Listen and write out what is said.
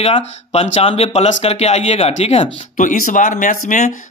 95 plus करके आइएगा, ठीक है। तो इस बार मैथ्स में